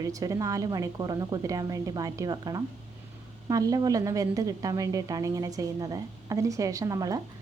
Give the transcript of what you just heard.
ഒഴിച്ചൊരു 4 മണിക്കൂറൊന്ന് കുതിരാൻ വേണ്ടി മാറ്റി വെക്കണം. നല്ലപോലെ ഒന്ന് വെന്ത് കിട്ടാൻ വേണ്ടിയിട്ടാണ് ഇങ്ങനെ ചെയ്യുന്നത്. അതിന് ശേഷം നമ്മൾ